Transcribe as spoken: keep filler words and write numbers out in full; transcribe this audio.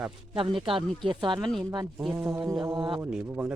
แล้วมันนี่ก็มีเกสรมันเห็นบ่เกสรออก โอ้นี่บ่เบิ่ง.